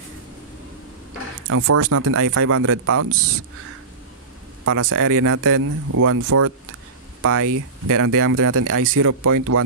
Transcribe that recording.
Ang force natin ay 500 pounds. Para sa area natin, 1/4 pi. Then ang diameter natin ay 0.1.